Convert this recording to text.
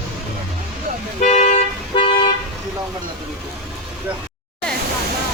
(no speech)